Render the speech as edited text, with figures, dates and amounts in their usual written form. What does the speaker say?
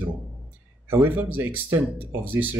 However, the extent of this